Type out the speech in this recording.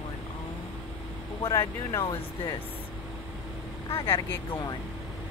Going on. But what I do know is this. I gotta get going.